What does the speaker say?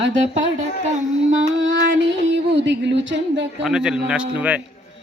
బాధపడకమ్మా, నీవు దిగులు చెందకమ్మా. అరుణాచల్, నెక్స్ట్ నువ్వే.